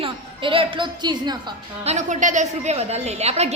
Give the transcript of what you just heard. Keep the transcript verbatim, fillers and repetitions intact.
એ એટલો જ ચીઝ નાખા અને ખોટા દસ રૂપિયા વધારે લઈ લે. આપણે.